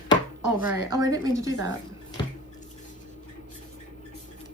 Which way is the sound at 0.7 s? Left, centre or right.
Centre.